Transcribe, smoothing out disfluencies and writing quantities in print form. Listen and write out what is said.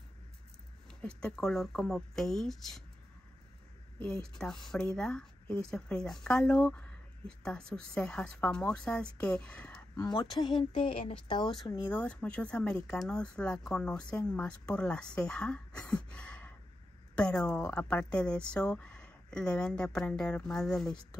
Este color como beige. Y ahí está Frida. Y dice Frida Kahlo. Y está sus cejas famosas que mucha gente en Estados Unidos, muchos americanos la conocen más por la ceja. Pero aparte de eso, deben de aprender más de la historia.